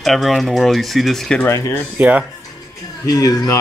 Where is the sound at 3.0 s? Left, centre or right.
Left.